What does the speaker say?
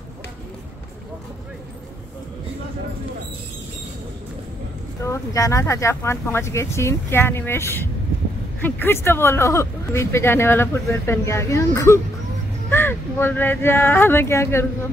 तो जाना था जापान, पहुंच गए चीन। क्या निमेश, कुछ तो बोलो। बीच पे जाने वाला फुटवेयर पहन के आ गया हमको। बोल रहे जा मैं क्या करूँ।